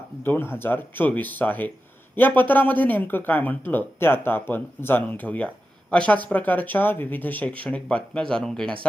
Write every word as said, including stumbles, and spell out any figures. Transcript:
दोन हजार चोवीसचा आहे. या पत्रामध्ये नेमकं काय म्हटलं ते आता आपण जाणून घेऊया. अशाच प्रकारच्या विविध शैक्षणिक बातम्या जाणून घेण्यासाठी.